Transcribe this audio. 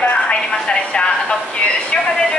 入りました列車、特急潮風。